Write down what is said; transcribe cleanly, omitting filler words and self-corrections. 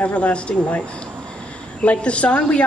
Everlasting life. Like the song we